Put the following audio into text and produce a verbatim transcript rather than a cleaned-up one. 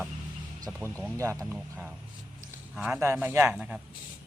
สรรพคุณของหญ้าพันงูขาว หาได้ไม่ยากนะครับ